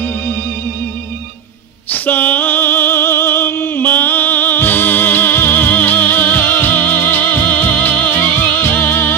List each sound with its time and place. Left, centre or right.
1.9 s music: left